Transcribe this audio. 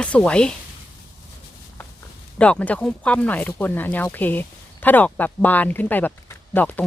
สวย ดอกมันจะคว่ำๆหน่อยทุกคนนะอันนี้โอเค ถ้าดอกแบบบานขึ้นไปแบบดอกต